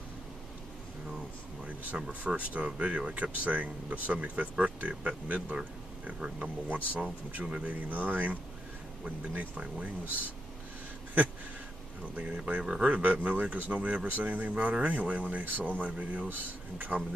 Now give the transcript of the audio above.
You know, my December 1st video, I kept saying the 75th birthday of Bette Midler and her number one song from June of '89, Wind Beneath My Wings. I don't think anybody ever heard of Bette Midler because nobody ever said anything about her anyway when they saw my videos in combination.